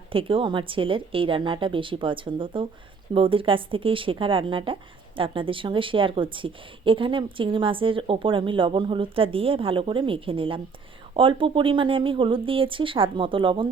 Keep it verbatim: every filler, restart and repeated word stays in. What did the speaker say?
থেকেও আমার ছেলের এই রান্নাটা বেশি পছন্দ। তো বৌদির কাছ থেকেই শেখা রান্নাটা আপনাদের সঙ্গে শেয়ার করছি। এখানে চিংড়ি মাছের ওপর আমি লবণ হলুদটা দিয়ে ভালো করে মেখে নিলাম। অল্প পরিমাণে আমি হলুদ দিয়েছি, স্বাদ মতো লবণ।